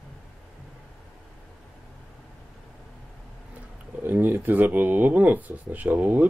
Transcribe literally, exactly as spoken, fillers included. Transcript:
Не, ты забыл улыбнуться. Сначала улыбнуться.